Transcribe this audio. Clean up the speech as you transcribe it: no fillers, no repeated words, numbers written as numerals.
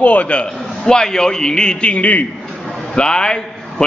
过的万有引力定律来。